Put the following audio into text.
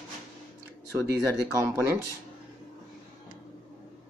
So these are the components.